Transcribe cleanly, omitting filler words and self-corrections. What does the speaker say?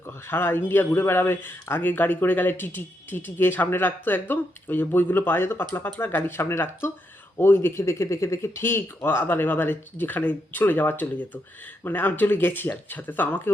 সারা India ঘুরে বেড়াবে। আগে গাড়ি করে গেলে টিটিকে সামনে রাখতো একদম, ওই যে বইগুলো পাওয়া যেত পাতলা পাতলা, গাড়ির সামনে রাখতো, ওই দেখে দেখে দেখে দেখে ঠিক আদালে বাদালে যেখানে চলে যাওয়ার চলে যেত। মানে আমি চলে গেছি আর সাথে, তো আমাকে।